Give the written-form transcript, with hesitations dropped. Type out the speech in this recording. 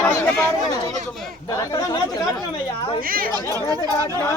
நேத்து காட்டினோம் ஐயா.